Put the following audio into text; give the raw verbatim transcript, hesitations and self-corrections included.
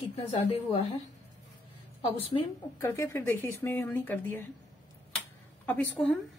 कितना ज्यादा हुआ है। अब उसमें करके फिर देखिए इसमें हमने कर दिया है। अब इसको हम।